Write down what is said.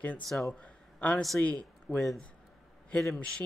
So honestly, with Hidden Machine.